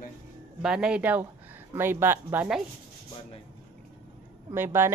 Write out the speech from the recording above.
Banay daw. May banay? Banay. May banay.